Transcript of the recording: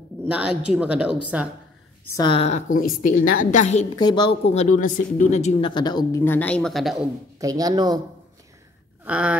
Naa jud makadaog sa akong STL na dahil kay bawo ko nga doon na jud nakadaog din na naay makadaog kay ngano.